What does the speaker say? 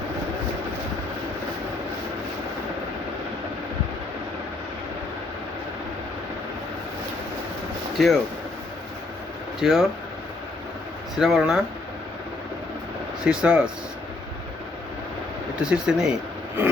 টিও টিও সিরা পারো না, শীর্ষস একটু শীর্ষে নেই।